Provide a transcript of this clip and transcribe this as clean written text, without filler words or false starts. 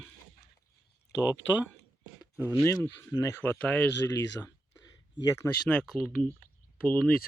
Тобто в ним не вистачає желіза. Як почне полуниця.